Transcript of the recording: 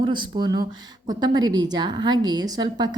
3 spoon ಕೊತ್ತಂಬರಿ ಬೀಜ, ಹಾಗೆ ಸ್ವಲ್ಪ.